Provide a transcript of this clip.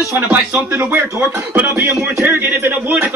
Trying to buy something to wear, dork, but I'm being more interrogated than I would if